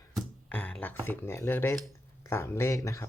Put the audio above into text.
หลัก 10เนี่ยเลือกได้ 3 เลขนะครับ